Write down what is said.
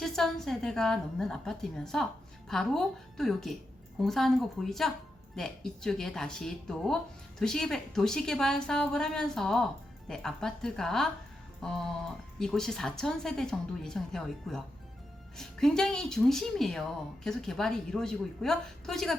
7,000세대가 넘는 아파트이면서 바로 또 여기 공사하는 거 보이죠? 네, 이쪽에 다시 또 도시개발 사업을 하면서 네, 아파트가 이곳이 4,000세대 정도 예정되어 있고요. 굉장히 중심이에요. 계속 개발이 이루어지고 있고요. 토지가